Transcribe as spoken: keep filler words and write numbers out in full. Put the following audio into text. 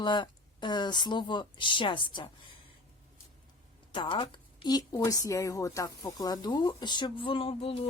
Е, слово "щастя". Так, і ось я його так покладу, щоб воно було.